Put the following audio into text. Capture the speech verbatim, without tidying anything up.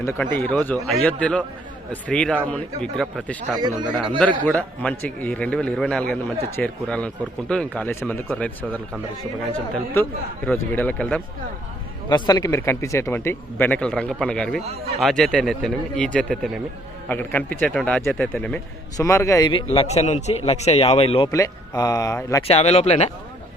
ఎందుకంటే ఈరోజు అయోధ్యలో శ్రీరాముని విగ్రహ ప్రతిష్టాపన ఉండడం అందరికి కూడా మంచి ఈ రెండు వేల ఇరవై నాలుగు అనేది మంచి చేకూరాలని కోరుకుంటూ, ఇంకా ఆలస్యం ఎందుకు, రైతు సోదరులకు అందరికీ శుభాకాంక్షలు తెలుపుతూ ఈరోజు వీడియోలోకి వెళ్దాం. ప్రస్తుతానికి మీరు కనిపించేటువంటి బెనకల రంగప్పన్న గారివి ఆ జత అయితేనేమి, ఈ జత అయితేనేమి, అక్కడ కనిపించేటువంటి ఆ జత అయితేనేమి, సుమారుగా ఇవి లక్ష నుంచి లక్ష యాభై లోపలే, ఆ, లక్ష యాభై లోపలేనా?